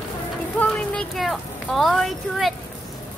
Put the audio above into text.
Before we make it all the way to it,